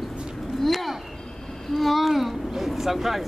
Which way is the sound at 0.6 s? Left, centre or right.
Centre.